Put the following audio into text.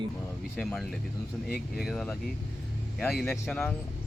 विशय मांडले. तितूनसून एक हें जाला की ह्या इलेक्शनाक.